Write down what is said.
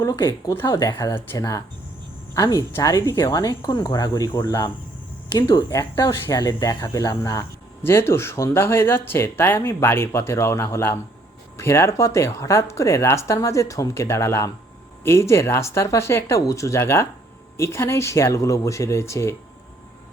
গুলোকে কোথাও দেখা যাচ্ছে না। আমি চারিদিকে অনেকক্ষণ ঘোরাঘুরি করলাম, কিন্তু একটাও শেয়ালের দেখা পেলাম না। যেহেতু সন্ধ্যা হয়ে যাচ্ছে, তাই আমি বাড়ির পথে রওনা হলাম। ফেরার পথে হঠাৎ করে রাস্তার মাঝে থমকে দাঁড়ালাম। এই যে রাস্তার পাশে একটা উঁচু জায়গা, এখানেই শেয়ালগুলো বসে রয়েছে।